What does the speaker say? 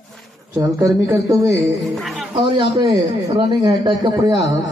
चहलकदमी करते हुए और यहाँ पे रनिंग है टच का प्रयास।